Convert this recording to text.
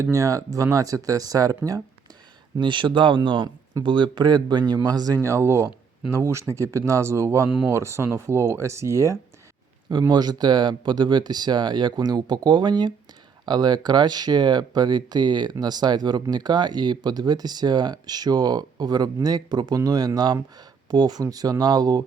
Сьогодні 12 серпня. Нещодавно були придбані в магазині Allo навушники під назвою One More Sonoflow SE. Ви можете подивитися, як вони упаковані, але краще перейти на сайт виробника і подивитися, що виробник пропонує нам по функціоналу.